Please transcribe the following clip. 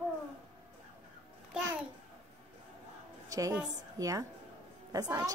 Chase, yeah? That's not.